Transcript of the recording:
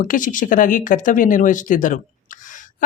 ಮುಖ್ಯ ಶಿಕ್ಷಕರಾಗಿ ಕರ್ತವ್ಯ ನಿರ್ವಹಿಸುತ್ತಿದ್ದರು.